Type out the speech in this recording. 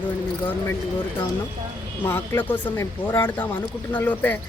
అని మేము గవర్నమెంట్ని కోరుతా ఉన్నాం. మా హక్కుల కోసం మేము పోరాడతాం అనుకుంటున్న లోపే.